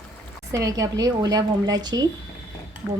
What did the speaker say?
मस्तपैकी आपली ओल्या बोंबलाची.